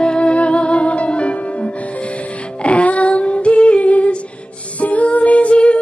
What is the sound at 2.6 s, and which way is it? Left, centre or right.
Female singing, left.